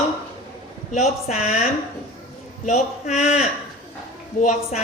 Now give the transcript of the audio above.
ลบ3ลบ5บวก